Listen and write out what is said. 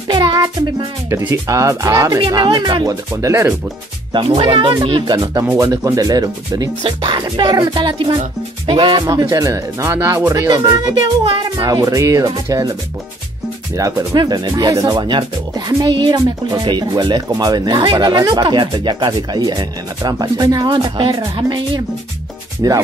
Espérate, maje. Que te dice, está jugando escondelero, pues. Estamos jugando mica, no estamos jugando escondelero, pues. Vení. Soltame, perro, me está lastimando. Juguemos, chele. No, no, aburrido, hombre. No tengo ganas de jugar, maje. Aburrido, chele, pues. Mira, pero tenés días de no bañarte, vos. Déjame ir, hombre, culero. Porque hueles como a veneno para rato, ya casi caías en la trampa, chele. Buena onda, perro, déjame ir, hombre. Mira.